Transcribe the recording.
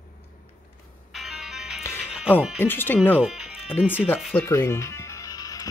Oh, interesting note. I didn't see that flickering.